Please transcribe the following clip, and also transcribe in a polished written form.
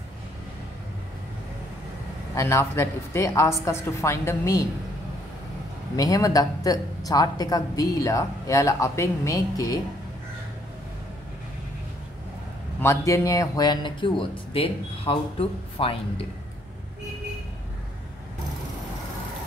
And after that, if they ask us to find the mean, මෙහෙම දත්ත chart එකක් දීලා එයාලා අපෙන් මේකේ මධ්‍යන්‍යය හොයන්න කිව්වොත්, then how to find?